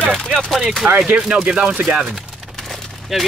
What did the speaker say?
We got plenty of All right, give that one to Gavin. Yeah,